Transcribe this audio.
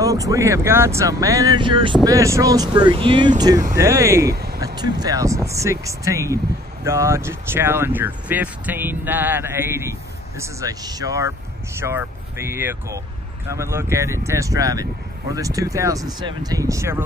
Folks, we have got some manager specials for you today. A 2016 Dodge Challenger 15980. This is a sharp, sharp vehicle. Come and look at it, test drive it. Or this 2017 Chevrolet.